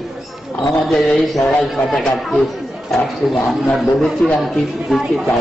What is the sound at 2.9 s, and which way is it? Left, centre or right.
Speech, centre.